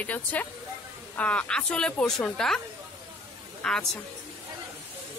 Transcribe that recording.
এটা হচ্ছে আঁচলের পোর্শনটা। আচ্ছা।